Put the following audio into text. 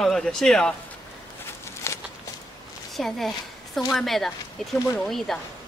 大姐，谢谢啊。现在送外卖的也挺不容易的。